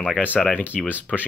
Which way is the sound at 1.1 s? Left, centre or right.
Centre.